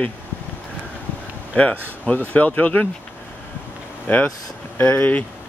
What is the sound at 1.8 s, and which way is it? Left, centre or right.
Speech, left.